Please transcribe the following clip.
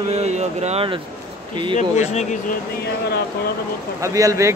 Grand ठीक हो गया। पूछने की जरूरत नहीं है, अगर आप थोड़ा सा बहुत। अभी अलबेग।